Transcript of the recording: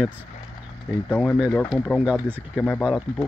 Então é melhor comprar um gado desse aqui que é mais barato um pouco.